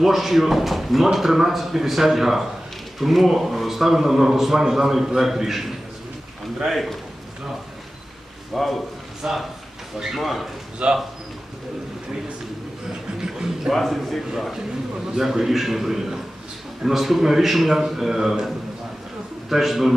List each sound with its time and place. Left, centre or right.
0.0 s a man's voice: centre
6.7 s speech: centre
8.5 s speech: centre
10.8 s speech: right
12.9 s a sound: centre
13.7 s speech: centre
15.0 s a man's voice: centre
19.5 s speech: centre